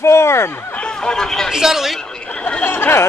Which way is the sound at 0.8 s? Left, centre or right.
Centre.